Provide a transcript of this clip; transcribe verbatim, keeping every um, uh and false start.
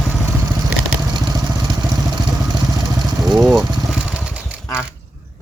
โอ้ อ่ะ